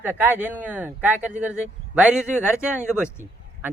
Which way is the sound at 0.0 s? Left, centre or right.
Centre.